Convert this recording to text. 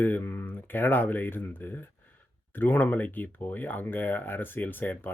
கனடாவில் இருந்து திருகோணமலைக்கு போய் அங்கே அரசியல் செயற்பாடு.